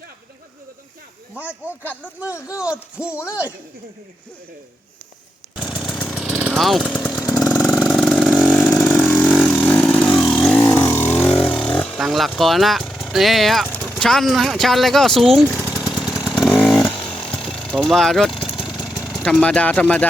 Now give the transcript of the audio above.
ไม่ กูขัดหลุดมือคือว่าผูเลย เอา ตั้งหลักก่อนละ นี่ฮะ ชัน ชันแล้วก็สูง ผมว่ารถธรรมดาธรรมดา